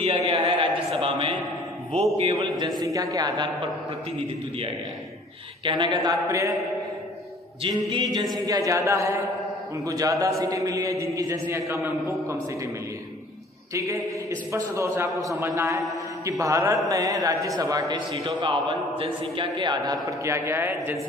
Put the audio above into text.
दिया गया है राज्यसभा में वो केवल जनसंख्या के आधार पर प्रतिनिधित्व दिया गया है। कहने का तात्पर्य, जिनकी जनसंख्या ज़्यादा है उनको ज़्यादा सीटें मिली है, जिनकी जनसंख्या कम है उनको कम सीटें मिली है। ठीक है, स्पष्ट तौर से आपको समझना है कि भारत में राज्यसभा के सीटों का आवंटन जनसंख्या के आधार पर किया गया है।